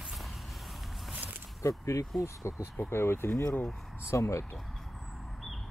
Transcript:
Как перекус, как успокаиватель нервов, самое то.